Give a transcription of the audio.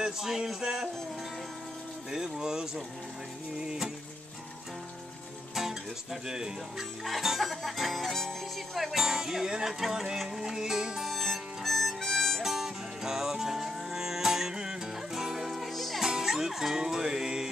It seems that it was only yesterday. She's probably waiting on you. Gee, ain't it funny how time slips away?